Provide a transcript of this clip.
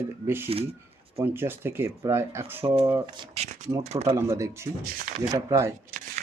বেশি 50 থেকে প্রায় 100 মোট টোটাল আমরা দেখছি, যেটা প্রায়।